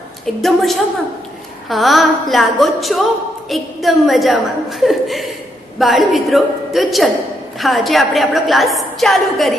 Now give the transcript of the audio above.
એકદમ મજામાં? હા, લાગો જ છો એકદમ મજામાં. બાળ મિત્રો, તો ચલો આજે આપણે આપણો ક્લાસ ચાલુ કરીએ.